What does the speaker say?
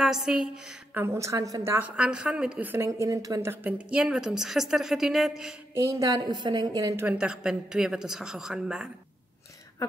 Klassie. Ons gaan vandag aangaan met oefening 21.1 wat ons gister gedoen het en dan oefening 21.2 wat ons gou-gou gaan merk.